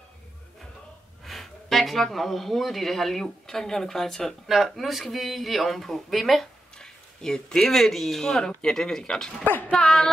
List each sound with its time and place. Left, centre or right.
1.2 s speech: centre
6.4 s speech: centre
9.4 s speech: left
9.7 s speech: centre